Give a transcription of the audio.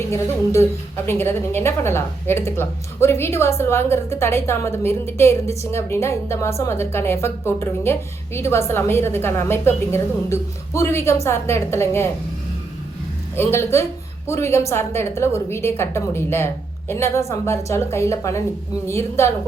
அப்படிங்கிறது உண்டு. அப்படிங்கிறத நீங்கள் என்ன பண்ணலாம், எடுத்துக்கலாம். ஒரு வீடு வாசல் வாங்குறதுக்கு தடை தாமதம் இருந்துகிட்டே இருந்துச்சுங்க அப்படின்னா இந்த மாதம் அதற்கான எஃபெக்ட் போட்டுருவீங்க. வீடு வாசல் அமைகிறதுக்கான அமைப்பு அப்படிங்கிறது உண்டு. பூர்வீகம் சார்ந்த இடத்துலங்க, எங்களுக்கு பூர்வீகம் சார்ந்த இடத்துல ஒரு வீடே கட்ட முடியல, என்னதான் சம்பாரிச்சாலும் கையில் பணம் இருந்தாலும்.